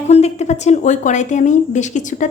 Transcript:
এখন দেখতে পাচ্ছেন ওই কড়াইতে আমি বেশ কিছুটা